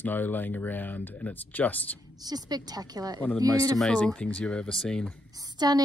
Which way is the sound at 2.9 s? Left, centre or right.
Right.